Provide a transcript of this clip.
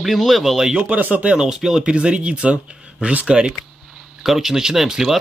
Блин, левела, ёпрст, она успела перезарядиться. Жескарик. Короче, начинаем сливаться.